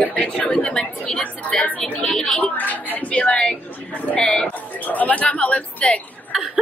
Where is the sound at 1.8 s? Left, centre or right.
Left.